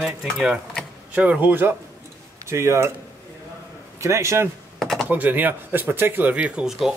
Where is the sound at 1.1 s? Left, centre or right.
Centre.